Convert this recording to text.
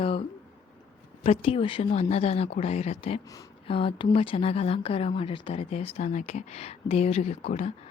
ಪ್ರತಿ ವರ್ಷವೂ ಅನ್ನದಾನ ಕೂಡ ಇರುತ್ತೆ. ತುಂಬ ಚೆನ್ನಾಗಿ ಅಲಂಕಾರ ಮಾಡಿರ್ತಾರೆ ದೇವಸ್ಥಾನಕ್ಕೆ, ದೇವರಿಗೆ ಕೂಡ.